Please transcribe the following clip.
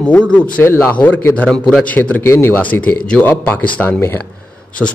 मूल रूप से लाहौर के धर्मपुरा क्षेत्र के निवासी थे, जो अब पाकिस्तान में है।